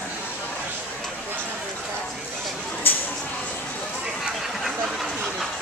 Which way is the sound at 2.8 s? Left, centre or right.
Left.